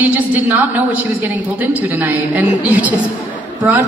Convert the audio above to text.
She just did not know what she was getting pulled into tonight, and you just brought.